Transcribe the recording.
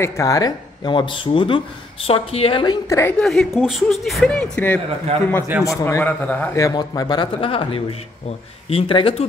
É cara, é um absurdo, só que ela entrega recursos diferentes, né? Ela é cara, mas é a moto mais barata da Harley. É a moto mais barata da Harley hoje. Ó. E entrega tudo.